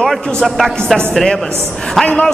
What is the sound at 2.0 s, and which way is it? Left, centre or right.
Speech, left.